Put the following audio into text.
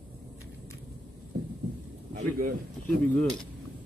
Be good. It should be good.